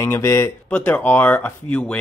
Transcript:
Hang of it, but there are a few ways.